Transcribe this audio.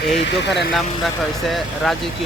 এই দোকানের নাম রাখা হয়েছে রাজকীয়।